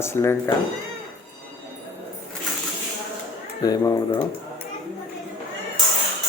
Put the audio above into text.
అసలు ఇంకా ఏమవుదో.